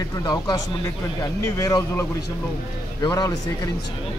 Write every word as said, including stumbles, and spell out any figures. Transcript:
అవకాశం ఉండేటువంటి అన్ని వేర్ హౌజుల గురించిలో వివరాలు సేకరించి.